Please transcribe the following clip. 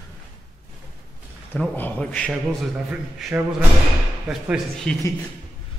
Don't know, oh look, showers and everything. Showers and everything. This place is heated.